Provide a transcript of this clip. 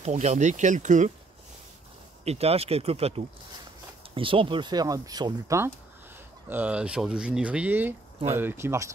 Pour garder quelques étages, quelques plateaux. Et ça, on peut le faire sur du pin, sur du genévrier, qui marche.